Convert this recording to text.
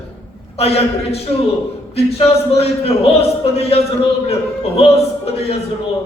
А я кричу під час молитви: "Господи, я зроблю, Господи, я зроблю".